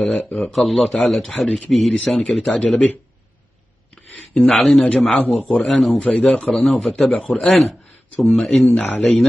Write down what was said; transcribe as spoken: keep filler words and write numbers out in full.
قال الله تعالى: لا تحرك به لسانك لتعجل به، إن علينا جمعه وقرآنه فإذا قرأناه فاتبع قرآنه ثم إن علينا.